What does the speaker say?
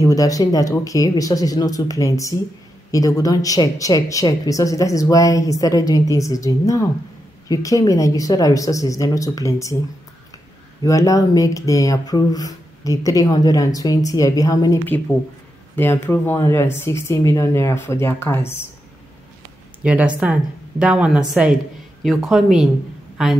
He would have seen that, okay, resources not too plenty. He go don't check, check, check resources. That is why he started doing things he's doing. Now, you came in and you saw that resources, they're not too plenty. You allow make they approve the 320, I be how many people, they approve 160 million naira for their cars. You understand? That one aside, you come in and